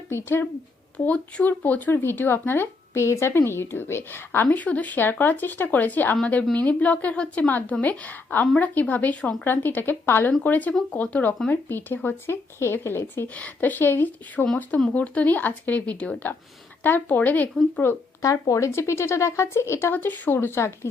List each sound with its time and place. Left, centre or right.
0.1 s speech: left
0.9 s speech: centre
18.2 s speech: left